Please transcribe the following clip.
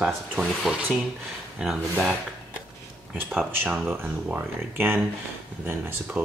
Class of 2014, and on the back, there's Papa Shango and the Warrior again. And then I suppose